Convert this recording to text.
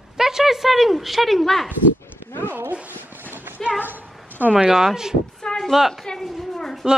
That side's shedding less. No. Yeah. Oh my gosh. Look. Shedding more.